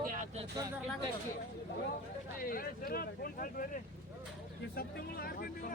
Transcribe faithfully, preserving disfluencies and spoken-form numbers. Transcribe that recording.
हे सप्तेमुळे.